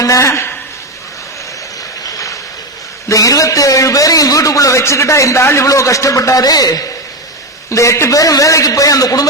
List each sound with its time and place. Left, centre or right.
0.0 s speech: left
2.0 s a sound: left
3.1 s a man's voice: left
7.7 s a man's voice: left
8.1 s a man's voice: left